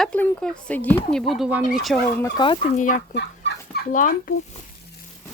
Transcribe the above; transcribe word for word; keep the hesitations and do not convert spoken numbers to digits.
Тепленько, сидіть, не буду вам нічого вмикати, ніяку лампу.